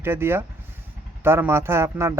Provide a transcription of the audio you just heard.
দিয়া তার মাথায় আপনার।